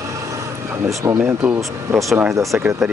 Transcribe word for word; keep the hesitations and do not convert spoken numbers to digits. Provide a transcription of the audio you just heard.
Nesse momento, os profissionais da Secretaria